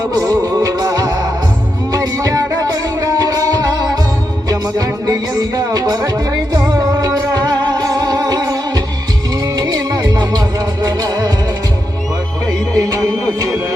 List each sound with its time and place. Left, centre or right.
0.1 s music: right
12.5 s music: right